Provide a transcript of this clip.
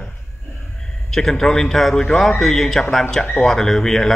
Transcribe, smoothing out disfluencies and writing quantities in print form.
ចុច Control Enter រួចរាល់គឺយើងចាប់ផ្ដើមចាក់ពណ៌ទៅលើវា។